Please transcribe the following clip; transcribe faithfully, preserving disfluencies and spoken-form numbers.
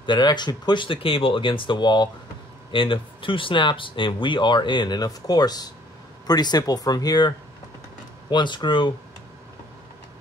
that it actually pushed the cable against the wall, and two snaps and we are in. And of course, pretty simple from here. One screw,